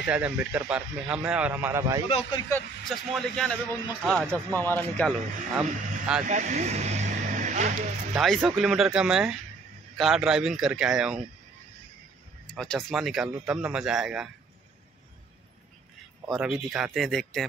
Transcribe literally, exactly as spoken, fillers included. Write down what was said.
आज अम्बेडकर पार्क में हम हैं और हमारा भाई। अबे ओकर चश्मा लेके आना, अबे बहुत मस्त। हाँ चश्मा हमारा निकालो। हम आज ढाई सौ किलोमीटर का मैं कार ड्राइविंग करके आया हूँ और चश्मा निकाल लूँ तब ना मज़ा आएगा। और अभी दिखाते हैं, देखते हैं।